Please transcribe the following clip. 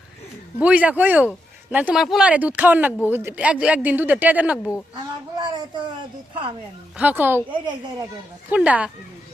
বুইজা কইও না, তোমার পোলারে দুধ খাওয়ান লাগবো, একদিন দুধের টেদের লাগবো। আমার পোলারে তো দুধ খাওয়ামি আমি। হ, কও। এইটাই যাই রাখে। কোনটা?